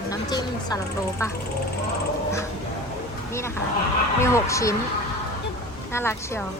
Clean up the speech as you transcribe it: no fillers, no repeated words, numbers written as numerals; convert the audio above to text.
น้ำจิ้มสลัดโรลป่ะ นี่นะคะ มี 6 ชิ้น น่ารักเชียว